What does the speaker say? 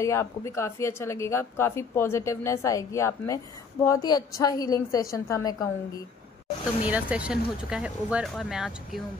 आपको भी काफ़ी अच्छा लगेगा, काफ़ी पॉजिटिवनेस आएगी आप में। बहुत ही अच्छा हीलिंग सेशन था मैं कहूँगी। तो मेरा सेशन हो चुका है ओवर और मैं आ चुकी हूँ।